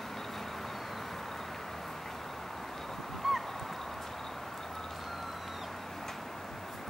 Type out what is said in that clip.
(no speech)